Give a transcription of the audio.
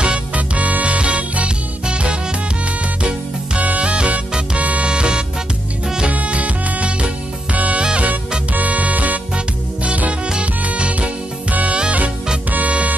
(no speech)